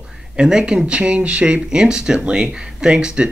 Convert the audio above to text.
And they can change shape instantly thanks to